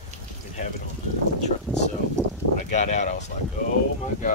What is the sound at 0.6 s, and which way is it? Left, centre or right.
Speech, left.